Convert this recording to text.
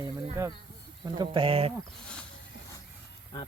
มันก็แปลก